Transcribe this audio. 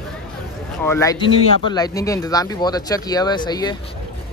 और लाइटिंग भी यहाँ पर, लाइटिंग का इंतज़ाम भी बहुत अच्छा किया हुआ है, सही है।